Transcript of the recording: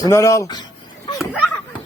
Şunları al.